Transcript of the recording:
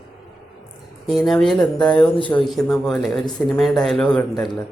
മീനവിയൽ എന്തായോ എന്ന് ചോദിക്കുന്ന പോലെ ഒരു സിനിമ ഡയലോഗ് ഉണ്ടല്ലോ.